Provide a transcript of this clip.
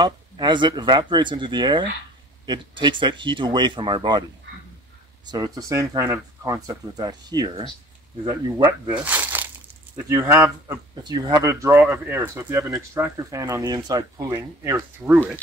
As it evaporates into the air, it takes that heat away from our body. So it's the same kind of concept with that here, is that you wet this. If you have a draw of air, so if you have an extractor fan on the inside pulling air through it,